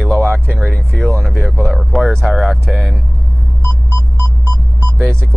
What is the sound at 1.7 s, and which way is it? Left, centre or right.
Speech, centre.